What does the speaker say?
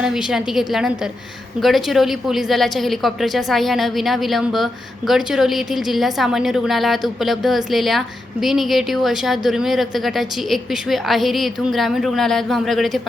विश्रांती घेतल्यानंतर गडचिरोली पोलीस दलाच्या हेलिकॉप्टरच्या साहाय्यानं विनाविलंब गडचिरोली येथील जिल्हा सामान्य रुग्णालयात उपलब्ध असलेल्या बी निगेटिव्ह अशा दुर्मिळ रक्तगटाची एक पिशवी अहेरी येथून ग्रामीण रुग्णालयात भामरागड येथे.